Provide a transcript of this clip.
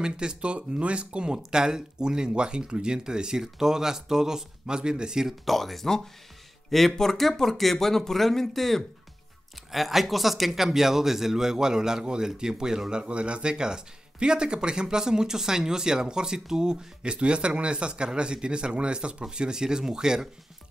Esto no es como tal un lenguaje incluyente decir todas, todos, más bien decir todes, ¿no? ¿Por qué? Porque, bueno, pues realmente hay cosas que han cambiado desde luego a lo largo del tiempo y a lo largo de las décadas. Fíjate que, por ejemplo, hace muchos años, y a lo mejor si tú estudiaste alguna de estas carreras y tienes alguna de estas profesiones y eres mujer,